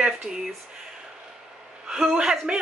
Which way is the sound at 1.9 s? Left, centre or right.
Centre.